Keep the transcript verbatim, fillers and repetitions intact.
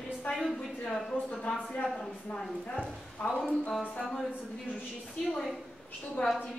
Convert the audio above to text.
Перестает быть просто транслятором знаний, да, а он становится движущей силой, чтобы активизировать.